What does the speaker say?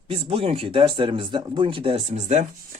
Biz bugünkü dersimizde.